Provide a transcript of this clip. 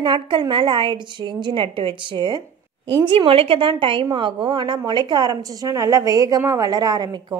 நாட்கள் மேலே ஆயிடுச்சு இஞ்சி நட்டு வச்சு. இஞ்சி முளைக்க தான் டைம் ஆகும். ஆனால் முளைக்க ஆரம்பிச்சிச்சுன்னா நல்லா வேகமாக வளர ஆரம்பிக்கும்.